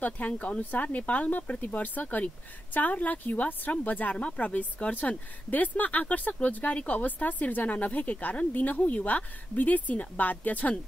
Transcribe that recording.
तथ्याङ्क अनुसार नेपालमा प्रतिवर्ष करिब 4 लाख युवा श्रम बजारमा प्रवेश गर्छन्। देशमा आकर्षक रोजगारीको अवस्था सिर्जना नभएकै कारण दिनहुँ युवा विदेशिन बाध्य छन्।